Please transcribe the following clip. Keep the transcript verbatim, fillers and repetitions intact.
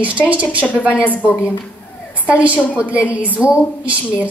Szczęście przebywania z Bogiem. Stali się podlegli złu i śmierci.